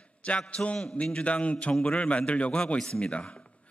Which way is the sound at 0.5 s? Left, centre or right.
Left.